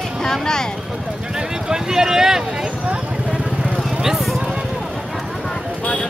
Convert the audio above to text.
हम।